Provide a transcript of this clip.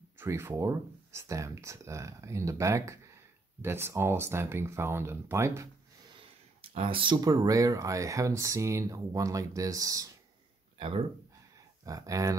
34 stamped in the back. That's all stamping found on pipe. Super rare, I haven't seen one like this ever. And